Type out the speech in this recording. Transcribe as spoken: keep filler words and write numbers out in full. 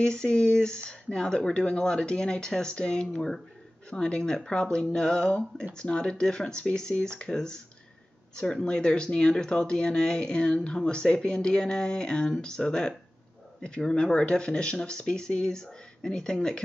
Species, now that we're doing a lot of D N A testing, we're finding that probably no, it's not a different species, 'cause certainly there's Neanderthal D N A in Homo sapien D N A, and so that, if you remember our definition of species, anything that can